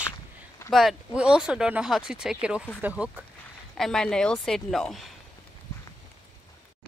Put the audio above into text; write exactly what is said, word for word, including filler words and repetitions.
But we also don't know how to take it off of the hook. And my nail said no.